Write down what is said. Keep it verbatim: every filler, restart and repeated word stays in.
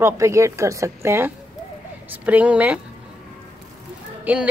Propagate कर सकते हैं स्प्रिंग में। इन।